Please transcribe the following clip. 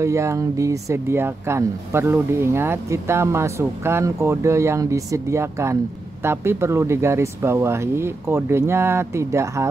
yang disediakan. Perlu diingat, kita masukkan kode yang disediakan. Tapi perlu digarisbawahi, kodenya tidak